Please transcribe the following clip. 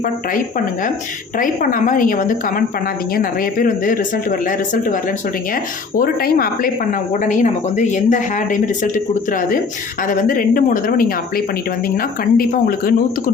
Try பண்ணுங்கள். Try பண்ணாமல் நீங்கள் வந்து கமெண்ட் பண்ணாதீங்க. நிறைய பேர் வந்து ரிசல்ட் வரல, ரிசல்ட் வரலன்னு சொல்கிறீங்க. ஒரு டைம் அப்ளை பண்ண உடனே நமக்கு வந்து எந்த ஹேர் டைமும் ரிசல்ட் கொடுத்துறாது. அதை வந்து 2-3 தடவை நீங்கள் அப்ளை பண்ணிட்டு வந்தீங்கன்னா கண்டிப்பாக உங்களுக்கு 100க்கு